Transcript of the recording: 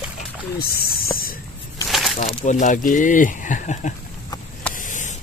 Wis. Babon lagi.